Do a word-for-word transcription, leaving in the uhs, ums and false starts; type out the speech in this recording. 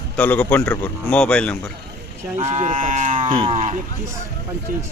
तालुका Pandharpur. Mobile number? शहाऐंशी zero पाच हम्म. एकतीस पंच्याऐंशी.